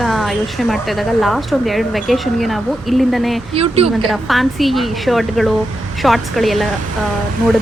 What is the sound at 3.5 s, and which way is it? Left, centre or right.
Speech, centre.